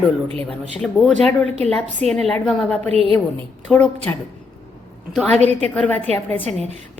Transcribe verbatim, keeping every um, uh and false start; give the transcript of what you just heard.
લોટ લેવાનો છે, એટલે બહુ જાડો કે લાપસી અને લાડવામાં વાપરીએ એવો નહીં, થોડોક જાડો. તો આવી રીતે કરવાથી આપણે છે ને.